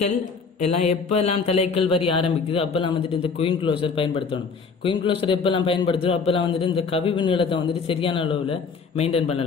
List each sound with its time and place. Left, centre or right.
0.6 s mantra: left
0.8 s a man's voice: left